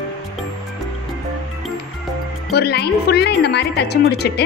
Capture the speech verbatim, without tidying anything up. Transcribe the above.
ஒரு லைன் ஃபுல்லாக இந்த மாதிரி தச்சு முடிச்சுட்டு.